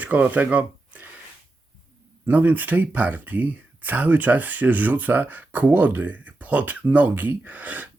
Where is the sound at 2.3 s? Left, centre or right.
Right.